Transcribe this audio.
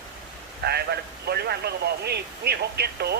ไอ้บริวารเพิ่นก็บอกมีหกเจ็ดโต